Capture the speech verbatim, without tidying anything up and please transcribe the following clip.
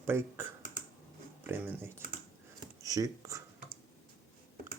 Пейк. Примінить. Чик.